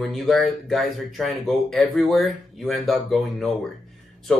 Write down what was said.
When you guys are trying to go everywhere, you end up going nowhere. So